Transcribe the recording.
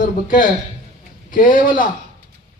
ಸಂದರ್ಭಕ್ಕೆ ಕೇವಲ.